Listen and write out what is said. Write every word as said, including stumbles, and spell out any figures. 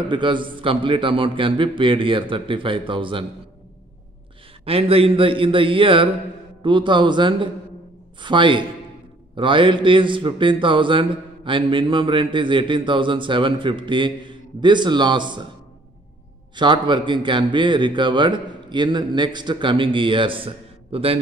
Because complete amount can be paid here, thirty-five thousand. And the, in the in the year two thousand five, royalties fifteen thousand and minimum rent is eighteen thousand seven hundred fifty. This loss, short working, can be recovered in next coming years. So then.